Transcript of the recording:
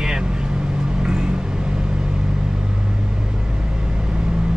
End.